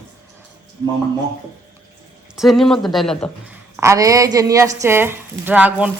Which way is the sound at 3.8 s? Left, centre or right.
Centre.